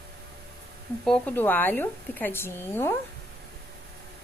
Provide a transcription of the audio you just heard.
Um pouco do alho picadinho.